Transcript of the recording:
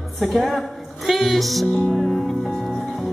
C'est quel? Triche.